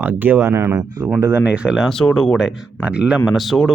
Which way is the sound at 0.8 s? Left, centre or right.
Right.